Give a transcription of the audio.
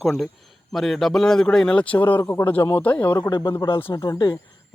మరి డబ్బులు అనేది కూడా ఈ నెల చివరి వరకు కూడా జమ అవుతాయి. ఎవరు కూడా ఇబ్బంది పడాల్సినటువంటి.